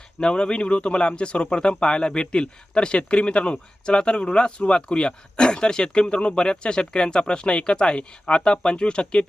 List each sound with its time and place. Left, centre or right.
0.2 s speech: left